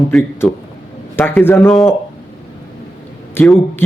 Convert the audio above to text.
সম্পৃক্ত, তাকে যেন কেউ।